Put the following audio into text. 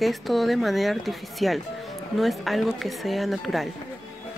Es todo de manera artificial, no es algo que sea natural.